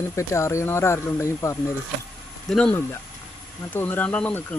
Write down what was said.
ഇതിനെപ്പറ്റി അറിയണവരാരെങ്കിലും ഉണ്ടെങ്കിൽ പറഞ്ഞു തരില്ല. ഇതിനൊന്നുമില്ല. അങ്ങനത്തെ ഒന്ന് രണ്ടെണ്ണം നിൽക്കുന്നുണ്ട്.